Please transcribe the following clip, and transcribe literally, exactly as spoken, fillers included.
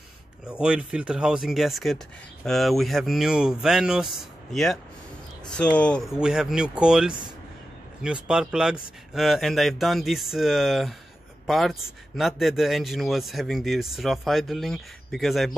Oil filter housing gasket. Uh, we have new Vanos, yeah. So we have new coils, new spark plugs, uh, and I've done these uh, parts, not that the engine was having this rough idling, because I